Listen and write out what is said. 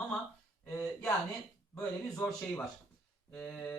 Ama yani böyle bir zor şey var.